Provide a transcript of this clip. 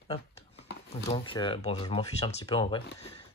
Hop. Donc, bon, je m'en fiche un petit peu en vrai.